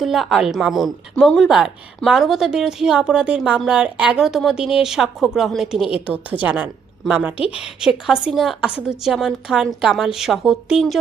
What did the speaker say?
আল মামুন। মঙ্গলবার মানবতা বিরোধী অপরাধের মামলার ১১তম দিনের সাক্ষ্য গ্রহণে তিনি এ তথ্য জানান। মামলাটি শেখ হাসিনা, আসাদুজ্জামান খান কামাল সহ তিনজন।